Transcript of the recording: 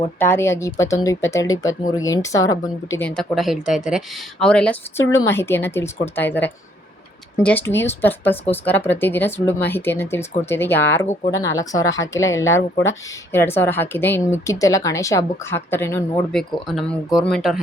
ಒಟ್ಟಾರೆಯಾಗಿ 21, 22, 23 8,000 ಬಂದುಬಿಟ್ಟಿದೆ ಅಂತ ಕೂಡ ಹೇಳ್ತಾ ಇದ್ದಾರೆ. ಅವರೆಲ್ಲ ಸುಳ್ಳು ಮಾಹಿತಿಯನ್ನು ತಿಳಿಸ್ಕೊಡ್ತಾ ಇದ್ದಾರೆ. ಜಸ್ಟ್ ವ್ಯೂಸ್ ಪರ್ಪಸ್ಗೋಸ್ಕರ ಪ್ರತಿದಿನ ಸುಳ್ಳು ಮಾಹಿತಿಯನ್ನು ತಿಳಿಸ್ಕೊಡ್ತಿದೆ. ಯಾರಿಗೂ ಕೂಡ 4,000 ಹಾಕಿಲ್ಲ, ಎಲ್ಲರಿಗೂ ಕೂಡ 2,000 ಹಾಕಿದೆ. ಇನ್ನು ಮಿಕ್ಕಿದ್ದೆಲ್ಲ ಗಣೇಶ ಹಬ್ಬಕ್ಕೆ ಹಾಕ್ತಾರೇನೋ ನೋಡಬೇಕು ನಮ್ಮ ಗೌರ್ಮೆಂಟವ್ರು.